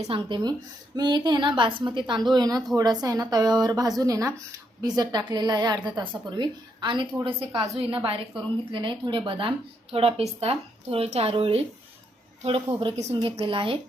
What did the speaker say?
सांगते मी. मी इथे आहे ना बासमती तांदूळ आहे ना थोडासा आहे ना तव्यावर भाजून आहे ना भिजत टाकलेला आहे अर्ध्या तासापूर्वी. आणि थोडेसे काजू आहे ना बारीक करून घेतलेले आहे, थोडे बदाम, थोडा पिस्ता, थोडे चारोळी, थोडं खोबरं किसून घेतलेलं आहे.